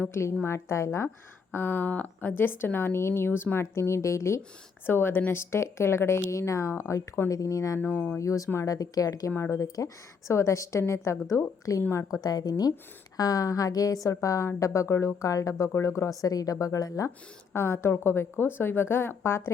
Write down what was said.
Clean ಮಾಡ್ತಾಯಿಲ್ಲ. Just ನಾನು ಏನು ಯೂಸ್ ಮಾಡ್ತೀನಿ ಡೈಲಿ, ಸೊ ಅದನ್ನಷ್ಟೇ ಕೆಳಗಡೆ ಏನು ಇಟ್ಕೊಂಡಿದ್ದೀನಿ ನಾನು ಯೂಸ್ ಮಾಡೋದಕ್ಕೆ, ಅಡುಗೆ ಮಾಡೋದಕ್ಕೆ, ಸೊ ಅದಷ್ಟನ್ನೇ ತೆಗೆದು ಕ್ಲೀನ್ ಮಾಡ್ಕೋತಾ ಇದ್ದೀನಿ. ಹಾಗೆ ಸ್ವಲ್ಪ ಡಬ್ಬಗಳು, ಕಾಳು ಡಬ್ಬಗಳು, ಗ್ರಾಸರಿ ಡಬ್ಬಗಳೆಲ್ಲ ತೊಳ್ಕೊಬೇಕು. ಸೊ ಇವಾಗ ಪಾತ್ರೆ.